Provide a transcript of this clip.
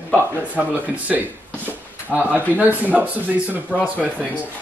But let's have a look and see. I've been noticing lots of these sort of brassware things.